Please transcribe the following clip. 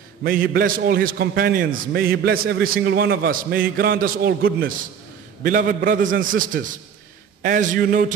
May He bless all His companions. May He bless every single one of us. May He grant us all goodness. Beloved brothers and sisters, as you know,